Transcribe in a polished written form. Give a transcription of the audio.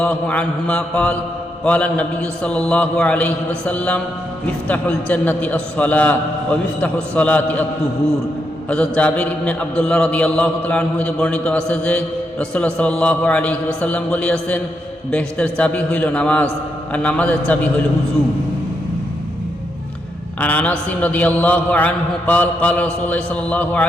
عنهما قال قال النبي صلى الله عليه وسلم مفتاح الجنة الصلاة ومفتاح الصلاة الطهور। হযরত জাবির ইবনে আব্দুল্লাহ রাদিয়াল্লাহু তাআলা আনহু হইতে বর্ণিত আছে যে রাসূলুল্লাহ সাল্লাল্লাহু আলাইহি ওয়াসাল্লাম বলিয়াছেন, বেহেশতের চাবি হইল নামাজ আর নামাজের চাবি হইল উযু। عن أنس رضي الله عنه قال قال رسول الله صلى الله.